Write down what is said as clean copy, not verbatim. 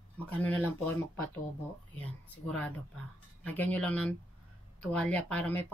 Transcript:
Magkano na lang po kayo magpatubo. Ayan, sigurado pa. Lagyan nyo lang ng tuwalya para may